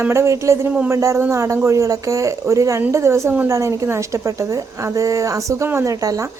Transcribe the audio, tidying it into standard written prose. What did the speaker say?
നമ്മുടെ വീട്ടിൽ ഇതിന് മുമ്പുണ്ടായിരുന്ന നാടൻ കോഴികളൊക്കെ ഒരു 2 ദിവസം കൊണ്ടാണ് എനിക്ക് നഷ്ടപ്പെട്ടത്. അത് അസുഖം വന്നിട്ടല്ല.